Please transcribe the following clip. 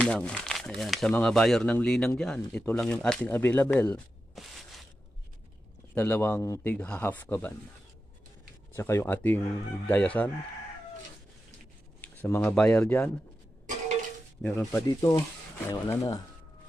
Linang. Ayan, sa mga buyer ng linang dyan, ito lang yung ating available. Dalawang tig half kaban. Saka yung ating dayasan. Sa mga buyer dyan, meron pa dito. Ay, wala na.